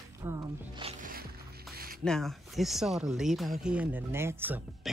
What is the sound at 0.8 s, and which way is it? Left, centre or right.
Music, right.